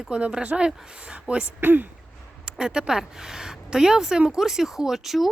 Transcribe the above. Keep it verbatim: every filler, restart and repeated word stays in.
Нікого не ображаю. Ось. Е, Тепер, то я в своєму курсі хочу.